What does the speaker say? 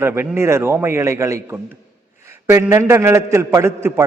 வெண்ணிற ரோம இலைகளை கொண்டு பெண்ணென்ற நிலத்தில் படுத்து.